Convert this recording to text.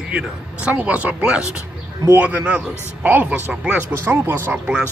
You know, some of us are blessed more than others. All of us are blessed, but some of us are blessed.